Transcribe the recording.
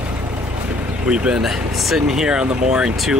We've been sitting here on the mooring too